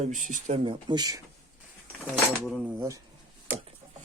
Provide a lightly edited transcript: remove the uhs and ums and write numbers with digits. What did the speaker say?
Bir sistem yapmış. Karga burunu var. Bak.